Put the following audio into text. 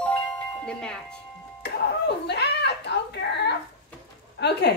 The match. Go, Matt! Go, girl! Okay.